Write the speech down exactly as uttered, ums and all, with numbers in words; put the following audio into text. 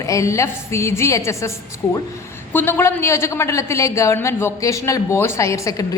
L F C G H S S school, Kunnamkulam നിയോജക മണ്ഡലത്തിലെ Government Vocational Boys Higher Secondary.